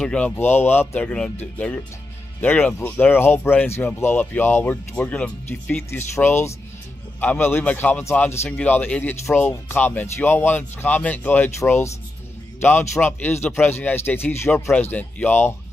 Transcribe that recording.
Are going to blow up. Their whole brain's going to blow up, y'all. We're going to defeat these trolls. I'm going to leave my comments on just so I can get all the idiot troll comments. You all want to comment? Go ahead, trolls. Donald Trump is the president of the United States. He's your president, y'all.